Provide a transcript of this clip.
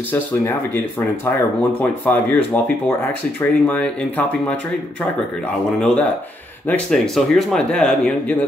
Successfully navigate it for an entire 1.5 years while people were actually trading my and copying my trade track record. I want to know that. Next thing, so here's my dad. You know, again,